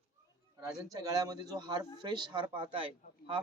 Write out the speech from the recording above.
राजांच्या गळ्यामध्ये जो हार, फ्रेश हार पाहताय, हा.